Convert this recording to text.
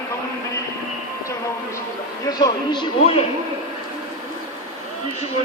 동문들이 입장하고 계십니다. 이어서 25회.